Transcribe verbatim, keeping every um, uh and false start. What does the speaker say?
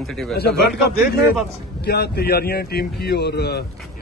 अच्छा, world cup देख रहे हैं? क्या तैयारियां हैं टीम की और?